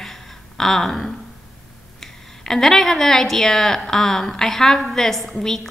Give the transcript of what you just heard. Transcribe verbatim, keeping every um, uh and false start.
Um, and then I had the idea, um, I have this week.